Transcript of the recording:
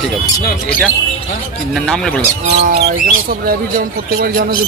ঠিক আছে, এটা নামগুলো বলবো। আর এখানে সব র্যাবিট যেমন প্রত্যেকবার জানো যে।